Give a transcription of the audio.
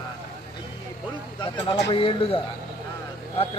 గత 40 ఏళ్లుగా.